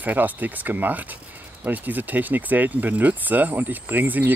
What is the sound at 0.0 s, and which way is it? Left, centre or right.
Speech, right.